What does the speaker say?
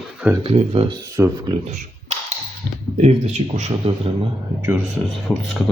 Fərqli və zövqlüdür. Evdəki qoşa dövrəmə görürsünüz, fortuskadan.